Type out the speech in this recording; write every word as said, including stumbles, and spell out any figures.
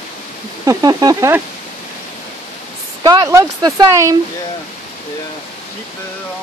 Scott looks the same. Yeah, yeah. Keep the